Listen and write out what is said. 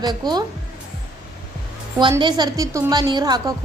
ಬೇಕು. ಒಂದೇ ಸರ್ತಿ ತುಂಬ ನೀರು ಹಾಕೋಕೆ.